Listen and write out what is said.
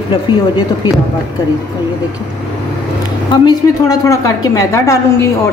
Fluffy हो जाए तो फिर आप बात करिए। तो ये देखिए अब मैं इसमें थोड़ा थोड़ा करके मैदा डालूंगी और।